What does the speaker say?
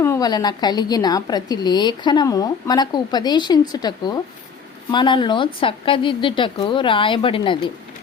వలన కలిగిన ప్రతి లేఖనము మనకు ఉపదేశించుటకు, మనల్ని చక్కదిద్దుటకు రాయబడినది.